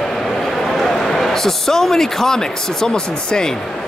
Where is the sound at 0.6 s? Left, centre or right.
Centre; by 3.5 s left.